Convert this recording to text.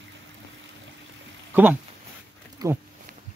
Come on. Come on.